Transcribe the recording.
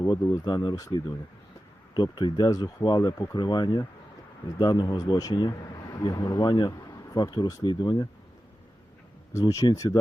Проводилось дане розслідування. Тобто йде зухвале покривання з даного злочину, ігнорування факту розслідування. Злочинці.